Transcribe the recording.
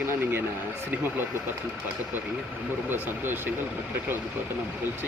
நீங்கள் என்ன சினிமாவில் வந்து பார்த்தீங்கன்னா பார்க்க போகிறீங்க. ரொம்ப ரொம்ப சந்தோஷங்கள், மற்ற வந்து பார்த்தீங்கன்னா மகிழ்ச்சி.